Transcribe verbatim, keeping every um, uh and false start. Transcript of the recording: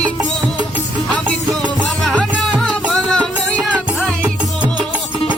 আমি তো বালা না, বালা লইয়া থাইকো।